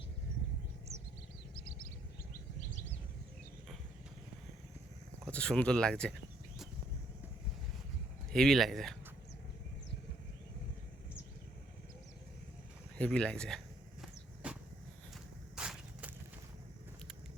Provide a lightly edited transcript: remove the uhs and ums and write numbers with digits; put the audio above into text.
কত সুন্দর লাগছে, হেভি লাগছে, হেভি লাগছে।